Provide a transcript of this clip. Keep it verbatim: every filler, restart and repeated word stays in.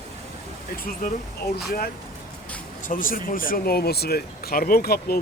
Egzozların orijinal çalışır pozisyonda olması ve karbon kaplı.